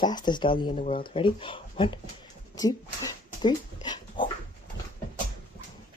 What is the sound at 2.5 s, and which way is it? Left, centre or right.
Dog, centre.